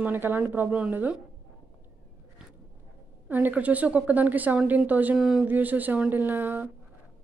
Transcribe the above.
మనకి ఎలాంటి ప్రాబ్లం ఉండదు. అండ్ ఇక్కడ చూస్తే ఒక్కొక్క దానికి 17,000 వ్యూస్, 17.